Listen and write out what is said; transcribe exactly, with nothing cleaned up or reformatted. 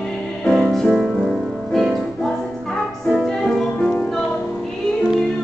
It wasn't accidental, no, he knew.